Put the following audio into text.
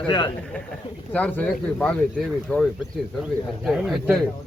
421, 22, 23, 24, 25, 26, 28, 28.